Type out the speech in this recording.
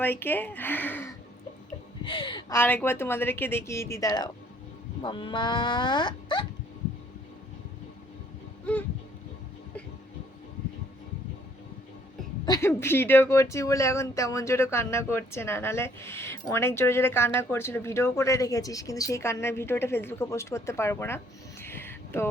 সবাইকে আর একবার তোমাদেরকে দেখিয়ে দিই, দাঁড়াও। মাম্মা, ভিডিও করছি বলে এখন তেমন জোরে কান্না করছে না, নাহলে অনেক জোরে জোরে কান্না করছিল। ভিডিও করে রেখেছিস, কিন্তু সেই কান্নার ভিডিওটা ফেসবুকে পোস্ট করতে পারবো না। তো।